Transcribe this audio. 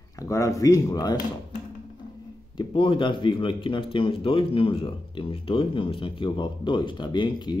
Agora a vírgula, olha só. Depois da vírgula aqui nós temos dois números, ó. Temos dois números, então aqui eu volto 2, tá bem aqui.